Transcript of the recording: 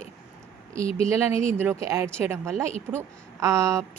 ఈ బిళ్ళలు అనేది ఇందులోకి యాడ్ చేయడం వల్ల ఇప్పుడు ఆ